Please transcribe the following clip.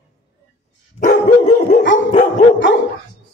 (no speech)